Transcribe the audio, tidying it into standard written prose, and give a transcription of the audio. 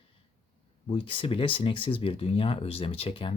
Bu ikisi bile sineksiz bir dünya özlemi çeken.